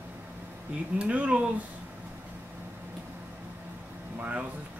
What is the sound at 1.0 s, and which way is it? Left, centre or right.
Speech, right.